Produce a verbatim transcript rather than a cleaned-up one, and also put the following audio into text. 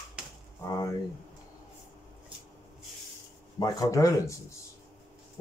I, my condolences.